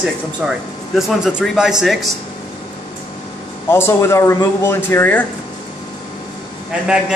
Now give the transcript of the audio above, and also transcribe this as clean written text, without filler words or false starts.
6, I'm sorry. This one's a 3x6, also with our removable interior and magnetic.